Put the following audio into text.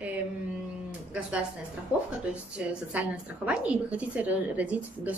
Государственная страховка, то есть социальное страхование, и вы хотите родить в